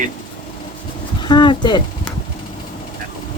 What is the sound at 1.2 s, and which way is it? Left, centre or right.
Speech, centre.